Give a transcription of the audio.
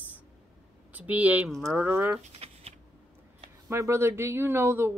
To be a murderer? My brother, do you know the